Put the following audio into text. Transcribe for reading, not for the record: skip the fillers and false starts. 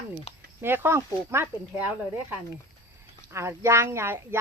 นี่แม่ข้องปลูกมาเป็นแถวเลยเด้อค่ะนี่ ยางใหญ่